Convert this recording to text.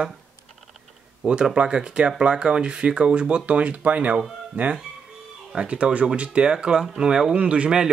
Outra placa aqui que é a placa onde fica os botões do painel, né? Aqui tá o jogo de tecla, não é um dos melhores.